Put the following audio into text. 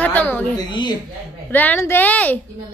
खत्म हो गए, रहन दे।